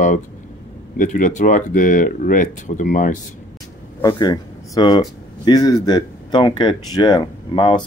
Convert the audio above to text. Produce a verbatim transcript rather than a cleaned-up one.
That will attract the rat or the mice. Okay, so this is the Tomcat gel mouse.